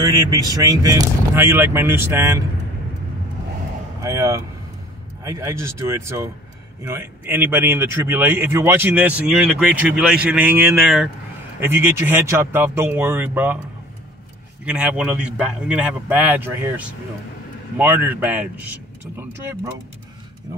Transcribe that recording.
Be strengthened. How you like my new stand? I just do it so, you know, anybody in the tribulation, if you're watching this and you're in the great tribulation, hang in there. If you get your head chopped off, don't worry, bro. You're gonna have one of these. You're gonna have a badge right here, you know, martyr's badge. So don't trip, bro. You know.